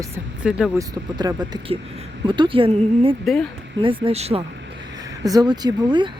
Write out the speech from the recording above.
Це для виступу треба такі. Бо тут я ніде не знайшла. Золоті були.